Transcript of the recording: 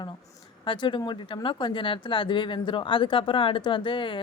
வச்சுட்டு மூடிட்டோம்னா கொஞ்சம் நேரத்தில் அதுவே வெந்துடும். அதுக்கப்புறம் அடுத்து வந்து.